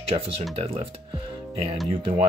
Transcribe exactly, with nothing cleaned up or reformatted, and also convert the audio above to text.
Jefferson Deadlift. And you've been watching.